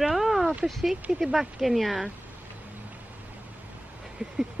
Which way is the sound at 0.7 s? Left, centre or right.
Centre.